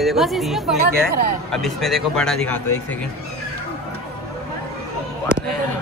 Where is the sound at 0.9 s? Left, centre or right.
Right.